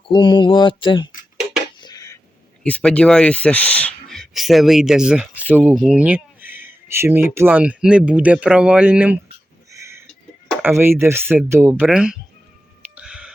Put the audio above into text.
Кумувати. І сподіваюся, що все вийде з сулугуні, що мій план не буде провальним, а вийде все добре.